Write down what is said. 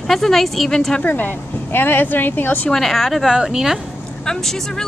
Has a nice even temperament. Anna, is there anything else you want to add about Nina? She's a really